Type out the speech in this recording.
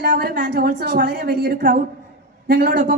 എല്ലാവരും and also വളരെ വലിയൊരു ക്രൗഡ് ഞങ്ങളോടൊപ്പം.